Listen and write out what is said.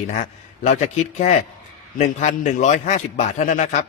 นะฮะเราจะคิดแค่ 1,150 บาทเท่านั้นนะครับ